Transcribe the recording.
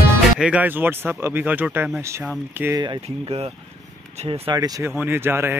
Hey guys what's up, अभी का जो टाइम है शाम के I think 6 6:30 होने जा रहे हैं।